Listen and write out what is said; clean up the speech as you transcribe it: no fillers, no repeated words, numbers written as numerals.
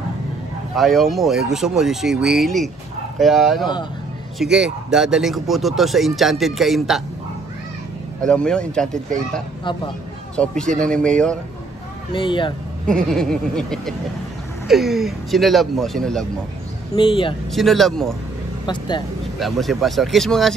Ayaw mo, eh gusto mo si Willie. Kaya ano, sige, dadalhin ko po to sa Enchanted Cainta. Alam mo yung Enchanted Cainta? Apa. Sa opisina ni Mayor. Mayor. Sino love mo? Sino love mo? Mayor. Sino love mo? Pastor. Love mo si Pastor. Kiss mo nga si